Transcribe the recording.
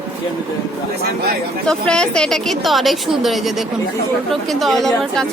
তো ফ্রেন্ডস, এটা কিন্তু অনেক সুন্দর, এই যে দেখুন পুরোটা কিন্তু অল ওভার কাজ।